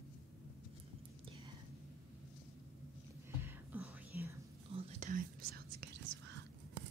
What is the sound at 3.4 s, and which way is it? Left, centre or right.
Whispering, centre.